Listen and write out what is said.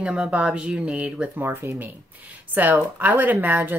Thingamabobs you need with Morphi Me. So I would imagine